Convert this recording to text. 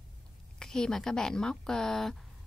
Khi mà các bạn móc.